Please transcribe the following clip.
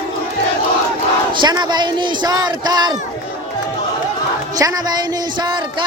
সেনাবাহিনী সরকার, সেনাবাহিনী সরকার।